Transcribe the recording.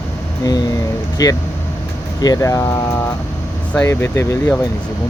นี่เขตใส่เบเตเบเลียไว้นี่สิบ่